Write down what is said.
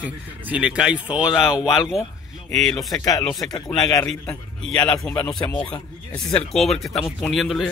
Si le cae soda o algo, lo seca con una garrita y ya la alfombra no se moja. Ese es el cover que estamos poniéndole.